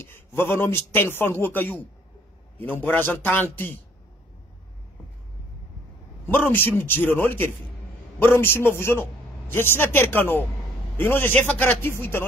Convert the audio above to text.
Vavanao misy teny fandroaka io. Ino amboarazan-tany ty. Mba rô misy olo mijery anao liky Hervé. Mba rô misy olo mavozo anao. Zay tsy nateraka anao. Ianao zay fa karaha ty fo hitanao.